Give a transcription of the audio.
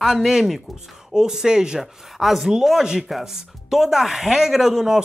anêmicos, ou seja, as lógicas, toda a regra